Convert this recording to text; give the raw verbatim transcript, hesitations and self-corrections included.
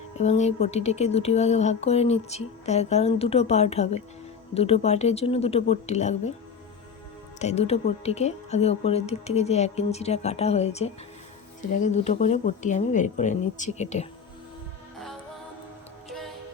এবং এই পট্টিটাকে দুটি ভাগে ভাগ করে নিচ্ছি, তার কারণ দুটো পার্ট হবে, দুটো পার্টের জন্য দুটো পট্টি লাগবে। তাই দুটো পট্টিকে আগে ওপরের দিক থেকে যে এক ইঞ্চিটা কাটা হয়েছে সেটাকে দুটো করে পট্টি আমি বের করে নিচ্ছি কেটে।